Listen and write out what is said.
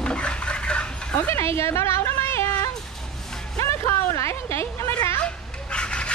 Ủa cái này rồi bao lâu nó mới khô lại hả chị? Nó mới ráo.